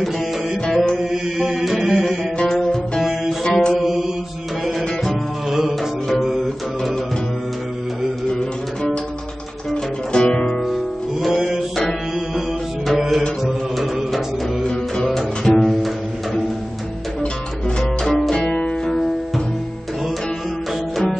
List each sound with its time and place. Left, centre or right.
0.7 s music: centre
1.1 s chant: centre
1.6 s music: centre
2.3 s music: centre
3.0 s music: centre
3.4 s music: centre
3.8 s mantra: centre
4.6 s music: centre
10.1 s music: centre
10.6 s music: centre
17.2 s music: centre
18.0 s music: centre
18.3 s music: left
18.9 s music: centre